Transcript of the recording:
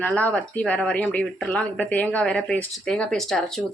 நல்லா வற்றி வர வரையும் அப்படியே விட்டுறலாம். அதுக்கப்புறம் தேங்காய் பேஸ்ட் அரைச்சி.